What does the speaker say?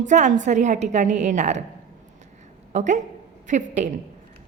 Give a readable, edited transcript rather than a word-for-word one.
तुमचा आन्सर ह्या ठिकाणी येणार, ओके, 15.